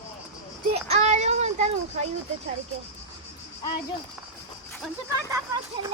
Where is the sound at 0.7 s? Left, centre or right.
Right.